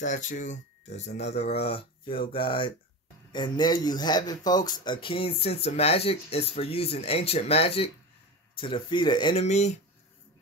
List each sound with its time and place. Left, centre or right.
0.0 s a man's voice: left